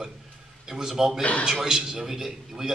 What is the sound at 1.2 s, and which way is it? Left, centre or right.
Speech, left.